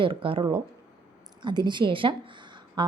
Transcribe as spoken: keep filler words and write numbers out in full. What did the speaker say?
ചേർക്കാറുള്ളൂ. അതിന് ശേഷം.